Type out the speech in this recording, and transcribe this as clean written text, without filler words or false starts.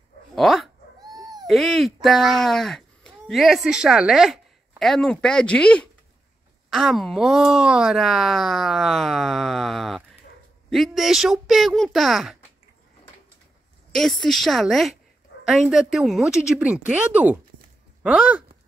Ó. Eita! E esse chalé é num pé de amora. E deixa eu perguntar. Esse chalé ainda tem um monte de brinquedo? Hã?